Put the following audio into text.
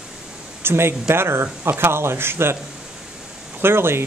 to make better a college that clearly